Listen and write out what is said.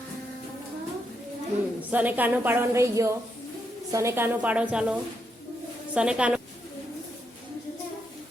સને કાનો પાડવાનો રહી ગયો. સને કાનો પાડો, ચાલો. સને કાનો.